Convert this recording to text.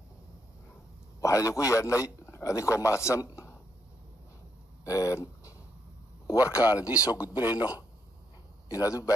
Waxaan idinku yeedhnay adinkoo mahadsan warkaan idiin soo gudbinayno inaad u.